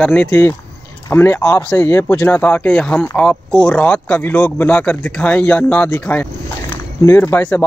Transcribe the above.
करनी थी। हमने आपसे ये पूछना था कि हम आपको रात का व्लॉग बनाकर दिखाएं या ना दिखाएं। मुनीर भाई से।